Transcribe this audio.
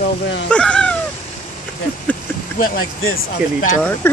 Fell down. That went like this on the back of the